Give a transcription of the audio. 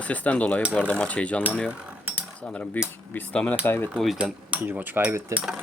Sesten dolayı bu arada maç heyecanlanıyor. Sanırım büyük bir stamina kaybetti. O yüzden ikinci maçı kaybetti.